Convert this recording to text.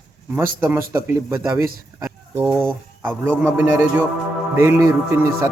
મસ્ત મસ્ત ક્લિપ બતાવીશ. તો આ વ્લોગમાં બન્યા રહેજો. ડેઈલી રૂટીનની સાથે.